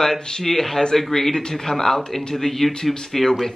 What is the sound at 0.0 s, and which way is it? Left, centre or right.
Speech, centre.